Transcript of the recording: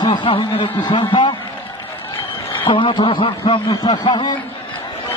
শাহিনের একটি সেজদা। Congratulations from Mister Shahin.